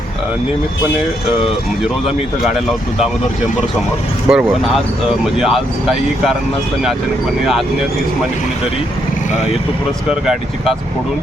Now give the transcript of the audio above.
नियमितपणे म्हणजे रोज आम्ही इथं गाड्या लावतो दामोदर चेंबर समोर. पण आज म्हणजे आज काही कारण नसताना अचानकपणे अज्ञात इसमाने कुणीतरी हेतुपुरस्सर गाडीची काच फोडून.